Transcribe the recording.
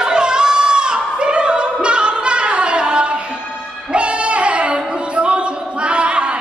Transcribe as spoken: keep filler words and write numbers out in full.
Well, don't you cry.